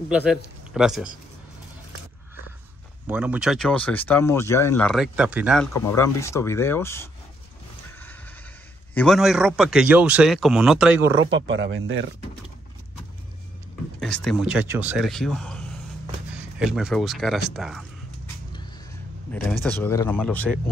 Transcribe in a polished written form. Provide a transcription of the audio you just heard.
Un placer. Gracias. Bueno, muchachos, estamos ya en la recta final, como habrán visto videos. Y bueno, hay ropa que yo usé, como no traigo ropa para vender. Este muchacho Sergio, él me fue a buscar hasta... Miren, esta sudadera nomás la usé.